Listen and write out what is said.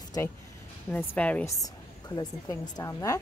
And there's various colours and things down there.